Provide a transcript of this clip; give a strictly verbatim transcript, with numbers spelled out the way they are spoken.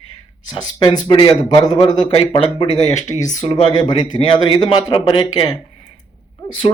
Suspense ಬಿಡಿ, ಅದು ಬರೆದು ಬರೆದು ಕೈ ಪಳಗ್ಬಿಟ್ಟಿದೆ. ಎಷ್ಟು ಈ ಸುಲಭವಾಗೇ ಬರಿತೀನಿ, ಆದರೆ ಇದು ಮಾತ್ರ ಬರೆಯೋಕ್ಕೆ. ಸುಳ್ಳು.